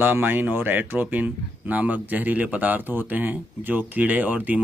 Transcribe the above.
Mine और atropine नामक जहरीले पदार्थ होते हैं जो कीड़े और दीमक।